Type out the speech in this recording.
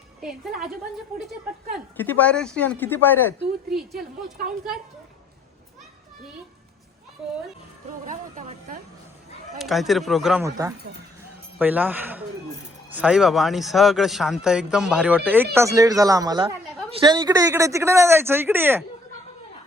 10. चल, आजोबांच्या पुढे चल पटकन. किती पायऱ्या आहेत श्रियान? किती पायऱ्या आहेत? 2, 3, चल मोज, काउंट कर. 3, 4. प्रोग्राम होता वाटतं. काहीतरी प्रोग्राम होता पहिला साईबाबा आणि सगळं शांत, एकदम भारी वाटतं. एक तास लेट झाला आम्हाला. श्रेयन, इकडे इकडे, तिकडे नाही जायचं, इकडे ये.